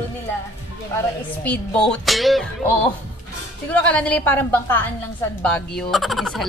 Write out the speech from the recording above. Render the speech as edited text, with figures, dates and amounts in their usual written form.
Nila. Parang speedboat. Oo. Siguro akala nila yung parang bangkaan lang sa Baguio. Yung sa